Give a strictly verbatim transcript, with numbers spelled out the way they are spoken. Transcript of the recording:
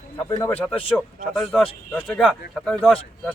ছাব্বিশ নব্বই সাতাশশো সাতাশ দশ দশ টাকা সাতাশ দশ দশ।